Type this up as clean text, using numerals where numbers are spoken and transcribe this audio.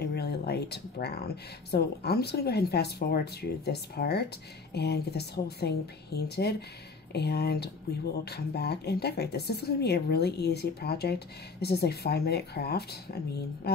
A really light brown. So I'm just going to go ahead and fast forward through this part and get this whole thing painted, and we will come back and decorate this. This is going to be a really easy project. This is a 5-minute craft. I mean,